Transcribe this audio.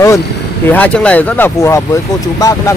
Hơn. Thì hai chiếc này rất là phù hợp với cô chú bác đang.